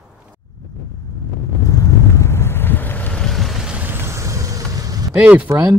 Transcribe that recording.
Hey friend.